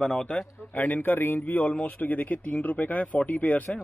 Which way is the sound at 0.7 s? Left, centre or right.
Left.